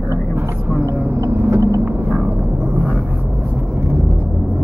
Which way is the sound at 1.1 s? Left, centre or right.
Right.